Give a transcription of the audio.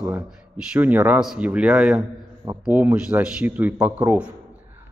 Еще не раз являя помощь, защиту и покров.